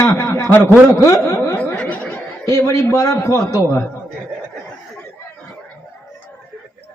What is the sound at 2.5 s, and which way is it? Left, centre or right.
A man's voice, left.